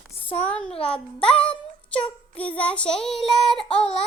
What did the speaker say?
Sonradan çok güzel şeyler olacak.